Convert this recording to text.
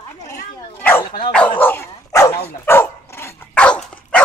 Panawag lang. Panawag lang.